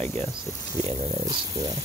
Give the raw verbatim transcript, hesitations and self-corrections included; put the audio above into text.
I guess, if the internet is correct.